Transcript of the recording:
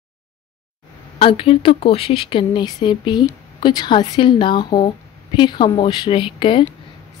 अगर तो कोशिश करने से भी कुछ हासिल ना हो, फिर खामोश रहकर।